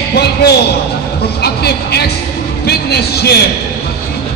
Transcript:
Balbo from Active X Fitness Gym.